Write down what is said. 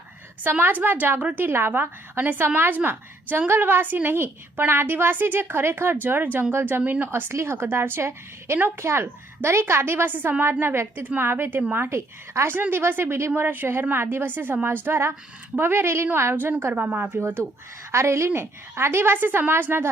સમાજમાં જાગૃતિ લાવવા અને સમાજમાં જંગલવાસી નહીં પણ આદિવાસી જે ખરેખર જળ, જંગલ, જમીનનો અસલી હકદાર છે એનો ખ્યાલ દરેક આદિવાસી સમાજના વ્યક્તિત્વમાં આવે તે માટે આજના દિવસે બિલીમોરા શહેરમાં આદિવાસી સમાજ દ્વારા ભવ્ય રેલીનું આયોજન કરવામાં આવ્યું હતું. આ રેલીને આદિવાસી સમાજના